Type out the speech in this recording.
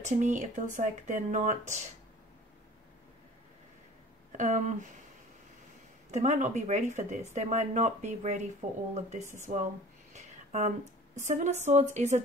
To me, it feels like they're not, they might not be ready for this. They might not be ready for all of this as well. Seven of Swords is a